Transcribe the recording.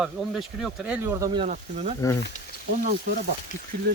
Abi 15 kilo yoktur. El yordamıyla attım hemen. Evet. Ondan sonra bak püskülleri.